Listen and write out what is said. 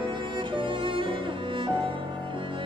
(no speech)